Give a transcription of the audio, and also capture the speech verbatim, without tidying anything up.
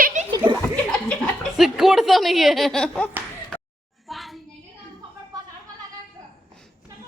ಸಿಕ್ಬಿಡ್ತವನಿಗೆ.